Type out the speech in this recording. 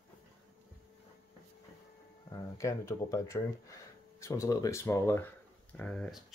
Again, a double bedroom. This one's a little bit smaller. It's